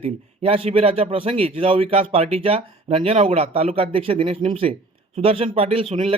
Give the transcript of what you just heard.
या शिबिराच्या प्रसंगी जिजाऊ विकास पार्टीच्या रंजना उघडा, तालुकाध्यक्ष दिनेश निमसे, सुदर्शन पाटील, सुनील.